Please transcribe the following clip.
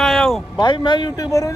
आया हूँ। भाई मैं यूट्यूबर हूँ।